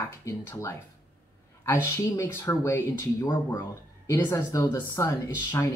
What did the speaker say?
Into life. As she makes her way into your world, it is as though the sun is shining.